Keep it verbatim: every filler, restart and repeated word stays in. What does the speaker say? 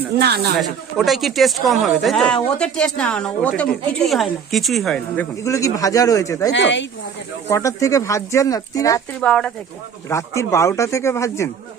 না না। ওটাই কি টেস্ট কম হবে, তাই তো? হ্যাঁ, ওতে টেস্ট না হয় না, ওতে কিছুই হয় না। কিছুই হয় না। দেখুন, এগুলো কি ভাজা রয়েছে, তাই তো? কটার থেকে ভাজছেন রাত্রি? রাত্রি বারোটা থেকে। রাত্রির বারোটা থেকে ভাজছেন।